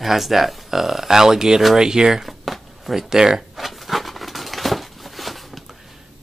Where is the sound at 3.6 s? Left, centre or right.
Centre.